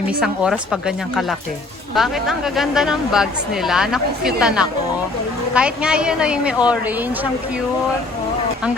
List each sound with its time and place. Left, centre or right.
0.2 s a woman's voice: centre